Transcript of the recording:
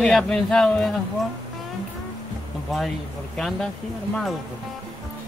Había pensado de esa forma. No, pues, ¿por qué anda así armado, pues?